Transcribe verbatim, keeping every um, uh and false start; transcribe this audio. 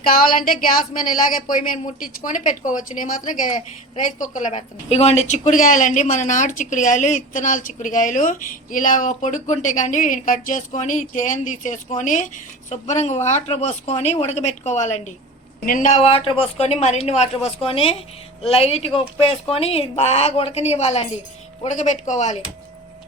కావాలంటే గ్యాస్ మీద ఇలాగే పొయ్యి మీద ముట్టించుకొని పెట్టుకోవచ్చు. నేను మాత్రం రైస్ కుక్కర్లో పెడతాను. ఇగోండి చిక్కుడుకాయలండి, మన నాటు చిక్కుడుకాయలు, ఇత్తనాలు చిక్కుడుకాయలు. ఇలా పొడుక్కుంటే కానీ కట్ చేసుకొని తేనె తీసేసుకొని శుభ్రంగా వాటర్ పోసుకొని ఉడకబెట్టుకోవాలండి. నిండా వాటర్ పోసుకొని మరిన్ని వాటర్ పోసుకొని లైట్గా ఉప్పు వేసుకొని బాగా ఉడకనివ్వాలండి. ఉడకబెట్టుకోవాలి.